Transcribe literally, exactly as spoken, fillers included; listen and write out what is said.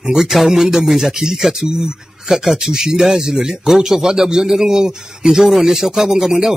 Ngo ikao mwenda mwenza akili katu katushinda zilole. Go utovu adabu yondo ngo mjoro nesa kwa bonga mwenda.